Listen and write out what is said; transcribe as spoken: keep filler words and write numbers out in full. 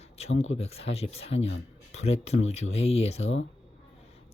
천구백사십사 년 브레튼 우즈 회의에서.